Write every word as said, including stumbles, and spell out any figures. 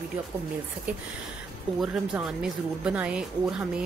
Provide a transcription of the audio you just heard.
Video आपको मिल सके। और रमज़ान में ज़रूर बनाएं और हमें।